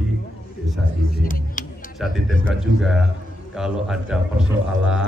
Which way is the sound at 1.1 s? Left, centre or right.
Left.